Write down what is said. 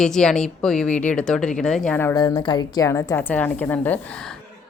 ചേച്ചിയാണ് ഇപ്പോൾ ഈ വീഡിയോ എടുത്തുകൊണ്ടിരിക്കുന്നത്. ഞാൻ അവിടെ നിന്ന് കഴിക്കുകയാണ്. ചാച്ച കാണിക്കുന്നുണ്ട്.